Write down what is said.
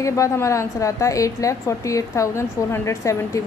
के बाद हमारा आंसर आता है 8,48,470।